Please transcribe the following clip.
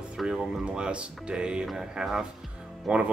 Three of them in the last day and a half. One of